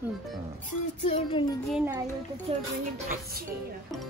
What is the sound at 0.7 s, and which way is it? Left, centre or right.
Speech, left.